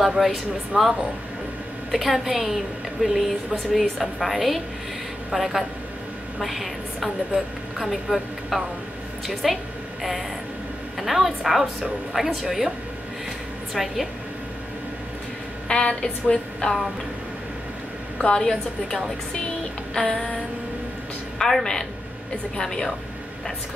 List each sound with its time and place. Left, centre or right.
0.2 s a woman's voice: centre
2.0 s a woman's voice: centre
11.0 s a woman's voice: centre
13.8 s a woman's voice: centre
15.7 s a sound: left
18.3 s a woman's voice: centre
21.4 s a woman's voice: centre